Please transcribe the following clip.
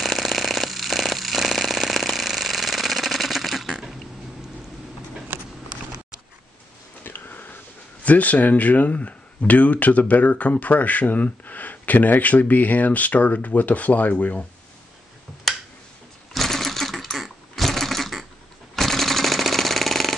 This engine, due to the better compression, can actually be hand started with a flywheel.